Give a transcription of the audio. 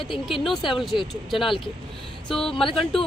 అయితే ఇంకెన్నో సేవలు చేయొచ్చు జనాలకి. సో మనకంటూ.